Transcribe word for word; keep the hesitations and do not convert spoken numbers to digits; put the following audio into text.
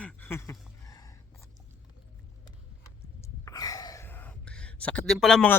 Sakit din pala mga.